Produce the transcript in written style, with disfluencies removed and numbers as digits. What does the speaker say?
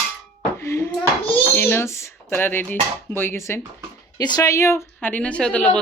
ইনুস তারা রেডি বই গেছেন। ইসরাইও আর ইনুস।